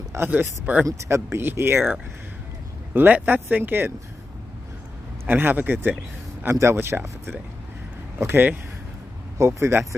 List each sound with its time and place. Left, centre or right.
0.3 s speech: right
0.8 s speech: right
5.2 s speech: right
6.5 s speech: right
9.4 s speech: right